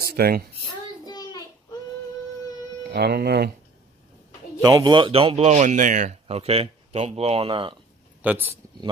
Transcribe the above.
Thing. I was doing like, I don't know. Don't blow in there, okay? Don't blow on that. That's